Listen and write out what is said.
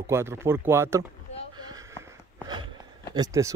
4x4. Este es